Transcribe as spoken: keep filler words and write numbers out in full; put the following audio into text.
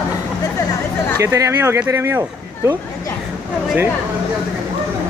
¿Quién tenía miedo? ¿Quién tenía miedo? ¿Tú? ¿Sí?